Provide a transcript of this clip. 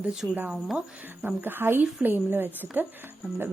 അത് ചൂടാവുമ്പോൾ നമുക്ക് ഹൈ ഫ്ലെയിമിൽ വെച്ചിട്ട് നമ്മുടെ